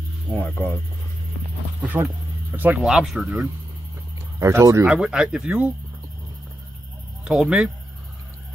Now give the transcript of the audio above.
Oh my god. It's like lobster, dude. I told you. If you told me.